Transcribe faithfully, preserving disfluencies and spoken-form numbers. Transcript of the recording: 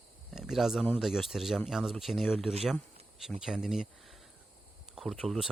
Birazdan onu da göstereceğim. Yalnız bu keneyi öldüreceğim. Şimdi kendini kurtuldu.